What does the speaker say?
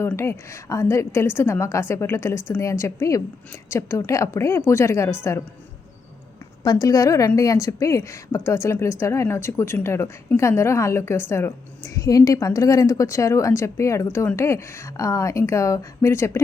ఉంటే అందరికి తెలుస్తుందమ్మా, కాసేపట్లో తెలుస్తుంది అని చెప్పి చెప్తూ ఉంటే అప్పుడే పూజారి గారు వస్తారు. పంతులు గారు రండి అని చెప్పి భక్తవత్సలం పిలుస్తాడు. ఆయన వచ్చి కూర్చుంటాడు. ఇంకా అందరూ హాల్లోకి వస్తారు. ఏంటి పంతులు గారు ఎందుకు వచ్చారు అని చెప్పి అడుగుతూ ఉంటే, ఇంకా మీరు చెప్పిన